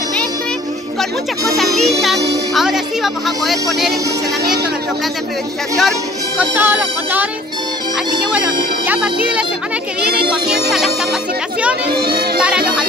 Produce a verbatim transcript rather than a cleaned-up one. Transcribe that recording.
Semestre, con muchas cosas lindas. Ahora sí vamos a poder poner en funcionamiento nuestro plan de alfabetización con todos los motores. Así que bueno, ya a partir de la semana que viene comienzan las capacitaciones para los